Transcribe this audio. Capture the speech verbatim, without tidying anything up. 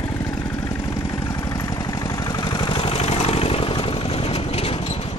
(no speech)